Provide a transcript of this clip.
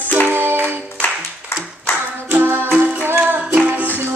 Say.